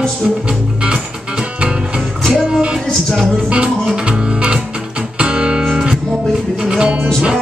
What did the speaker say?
10 more days since I heard from her. Come on, baby, get me off this rock.